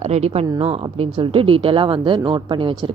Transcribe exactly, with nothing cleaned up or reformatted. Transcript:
Ready பண்ணணும் அப்படின்னு சொல்லிட்டு டீட்டெயிலாக வந்து நோட் பண்ணி வச்சுருக்கேன்.